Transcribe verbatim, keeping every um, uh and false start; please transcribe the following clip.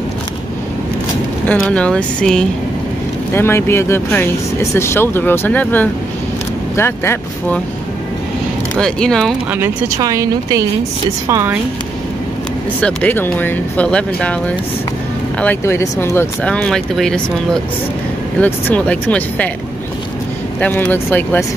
I don't know. Let's see. That might be a good price. It's a shoulder roast. I never got that before. But, you know, I'm into trying new things. It's fine. It's a bigger one for eleven dollars. I like the way this one looks. I don't like the way this one looks. It looks too much like too much fat. That one looks like less.